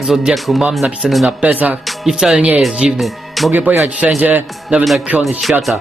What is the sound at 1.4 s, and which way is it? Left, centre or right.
Speech, right.